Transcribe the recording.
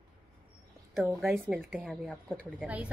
तो गाइस मिलते हैं अभी आपको थोड़ी देर। गाइस।